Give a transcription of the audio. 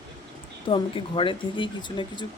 তো আমাকে ঘরে থেকেই কিছু না কিছু।